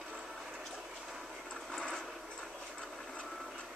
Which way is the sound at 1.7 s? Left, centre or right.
Centre.